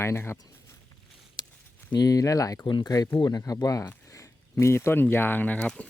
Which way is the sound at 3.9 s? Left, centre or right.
Left.